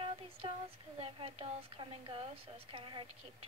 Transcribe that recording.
All these dolls, because I've had dolls come and go, so it's kind of hard to keep